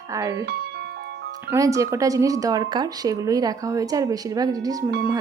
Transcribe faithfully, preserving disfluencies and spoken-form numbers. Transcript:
আর মানে যে কটা জিনিস দরকার সেগুলোই রাখা হয়েছে, আর বেশিরভাগ জিনিস মানে।